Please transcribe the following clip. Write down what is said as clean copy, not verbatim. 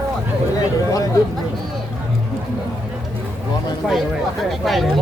ร้อนไหม ไฟไว้ไฟ